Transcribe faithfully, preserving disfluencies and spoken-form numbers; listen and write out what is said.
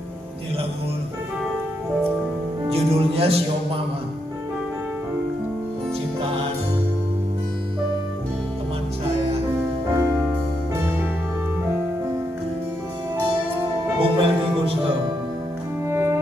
Ini lagu judulnya Sio Mama, ciptaan teman saya Bung Melky Goeslaw.